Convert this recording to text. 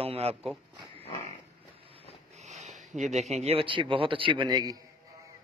हूँ मैं आपको। ये देखें, ये बच्ची बहुत अच्छी बनेगी।